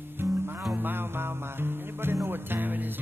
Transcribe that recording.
My, oh, my, oh, my, oh, my. Anybody know what time it is?